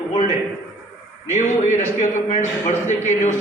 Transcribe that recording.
Whole day. ನೀವು ಈ rescue equipments ಬಳಸಲಿಕ್ಕೆ ನೀವು.